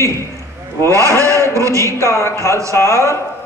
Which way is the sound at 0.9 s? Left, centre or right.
Right.